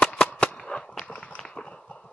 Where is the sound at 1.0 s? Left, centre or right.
Left.